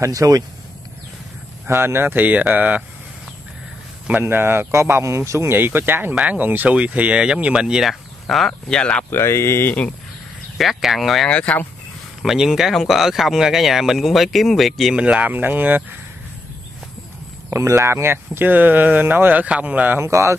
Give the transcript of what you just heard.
Hên xui. Hên thì mình có bông xuống nhị có trái mình bán, còn xui thì giống như mình vậy nè. Đó, gia lập rồi rác cằn ngồi ăn ở không. Mà nhưng cái không có ở không nha cả nhà, mình cũng phải kiếm việc gì mình làm đang mình làm nha, chứ nói ở không là không có ở.